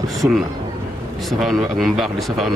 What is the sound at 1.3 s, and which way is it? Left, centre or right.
Speech, centre.